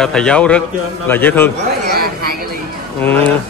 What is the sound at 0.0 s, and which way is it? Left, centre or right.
A man's voice, centre.